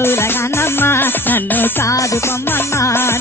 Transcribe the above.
గన్నమ్మ నన్ను సాదుకొమ్మన్నా.